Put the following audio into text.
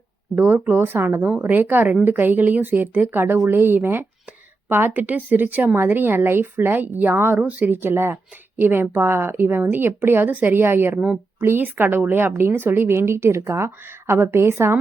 Door close ஆனதும் ரேகா ரெண்டு கைகளையும் சேர்த்து, கடவுளே, இவன் பார்த்துட்டு சிரித்த மாதிரி என் லைஃப்பில் யாரும் சிரிக்கலை, இவன் வந்து எப்படியாவது சரியாயிரணும், ப்ளீஸ் கடவுளே அப்படின்னு சொல்லி வேண்டிகிட்டு இருக்கா. அவள் பேசாமல்.